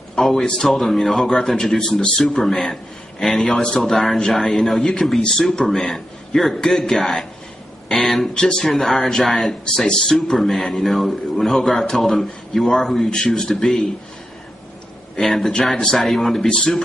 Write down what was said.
Always told him, you know, Hogarth introduced him to Superman, and he always told the Iron Giant, you know, you can be Superman. You're a good guy. And just hearing the Iron Giant say Superman, you know, when Hogarth told him, you are who you choose to be, and the Giant decided he wanted to be Superman.